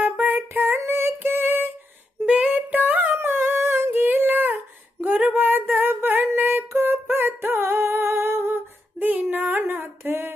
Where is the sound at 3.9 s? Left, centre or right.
Right.